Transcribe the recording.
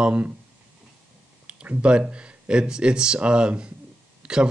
But it's covered.